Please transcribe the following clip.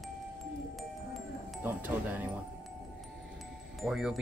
Don't tell to anyone. Or you'll be